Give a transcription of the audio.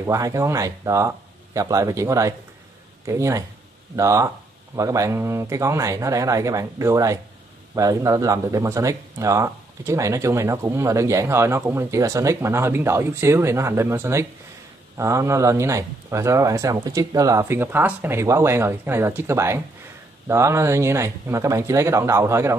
Qua hai cái ngón này đó, gặp lại và chuyển qua đây kiểu như này đó. Và các bạn cái ngón này nó đang ở đây, các bạn đưa qua đây và chúng ta đã làm được Demon Sonic đó. Cái chiếc này nói chung này nó cũng là đơn giản thôi, nó cũng chỉ là Sonic mà nó hơi biến đổi chút xíu thì nó thành Demon Sonic đó, nó lên như thế này. Và sau đó bạn sẽ làm một cái trick đó là finger pass. Cái này thì quá quen rồi, cái này là trick cơ bản đó, nó như thế này, nhưng mà các bạn chỉ lấy cái đoạn đầu thôi, cái đoạn.